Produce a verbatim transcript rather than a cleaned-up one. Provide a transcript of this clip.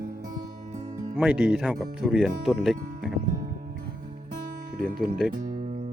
ไม่ดีเท่ากับทุเรียนต้นเล็กนะครับ ทุเรียนต้นเล็ก